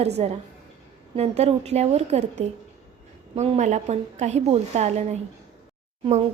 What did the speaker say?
जरा, नंतर उठल्यावर करते. मग मला पण काही बोलता आलं नाही. मग.